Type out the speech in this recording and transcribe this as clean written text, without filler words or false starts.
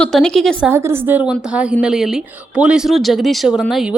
ತನಿಖೆಗೆ ಸಹಕರಿಸದೇ ಇರುವಂತಹ ಹಿನ್ನೆಲೆಯಲ್ಲಿ ಪೊಲೀಸರು ಜಗದೀಶ್ ಅವರನ್ನ.